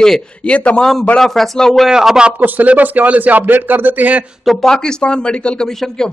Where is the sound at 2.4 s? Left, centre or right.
Right.